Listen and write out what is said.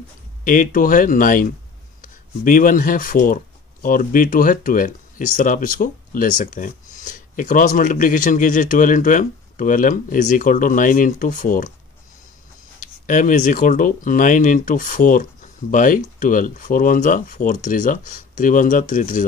A2 है 9, B1 है 4 और B2 है 12। इस तरह आप इसको ले सकते हैं। एक क्रॉस मल्टीप्लिकेशन कीजिए, 12 into m, 12m is equal to 9 into 4, m is equal to 9 into 4 by 12, 4 1 ज़ा 4 3 ज़ा 3 1 ज़ा 3 3 ज़ा।